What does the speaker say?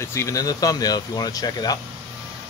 It's even in the thumbnail if you want to check it out.